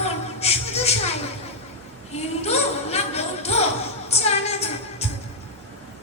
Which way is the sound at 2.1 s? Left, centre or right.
Centre.